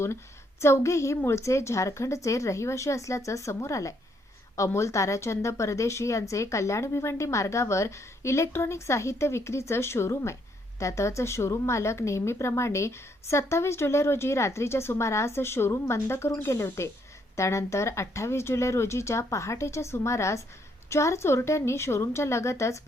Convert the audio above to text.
चौघेही मूळचे झारखंडचे रहिवाशी असल्याचं समोर आलंय. अमोल ताराचंद परदेशी यांचे कल्याण भिवंडी मार्गावर इलेक्ट्रॉनिक साहित्य विक्रीचं शोरूम आहे. त्यातच शोरूम मालक नेहमीप्रमाणे 27 जुलै रोजी रात्रीच्या सुमारास शोरूम बंद करून गेले होते. त्यानंतर 28 जुलै रोजीच्या पहाटेच्या सुमारास चार चोरट्यांनी शोरूमच्या लगतच.